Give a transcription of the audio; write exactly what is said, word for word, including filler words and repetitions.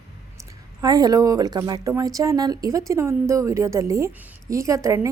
Hi, hello, welcome back to my channel. ಇವತ್ತಿನ ಒಂದು ವಿಡಿಯೋದಲ್ಲಿ ಈಗ ಟ್ರೆಂಡಿಂಗ್.